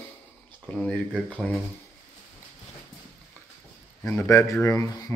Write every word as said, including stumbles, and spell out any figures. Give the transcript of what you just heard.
It's gonna need a good clean. In the bedroom.